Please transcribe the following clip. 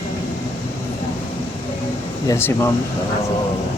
Yan si ma'am. So,